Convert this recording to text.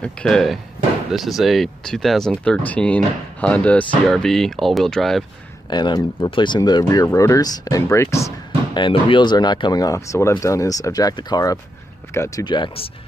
Okay, this is a 2013 Honda CR-V all-wheel drive, and I'm replacing the rear rotors and brakes, and the wheels are not coming off. So what I've done is I've jacked the car up. I've got two jacks.